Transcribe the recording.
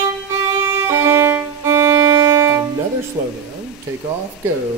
Another slowdown, take off, go.